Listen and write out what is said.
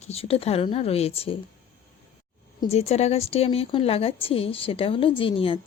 কিছুটা ধারণা রয়েছে। যে চারা গাছটি আমি এখন লাগাচ্ছি সেটা হলো জিনিয়া।